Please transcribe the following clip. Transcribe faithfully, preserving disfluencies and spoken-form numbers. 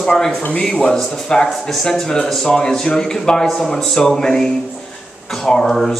Inspiring for me was the fact, the sentiment of the song is, you know, you can buy someone so many cars.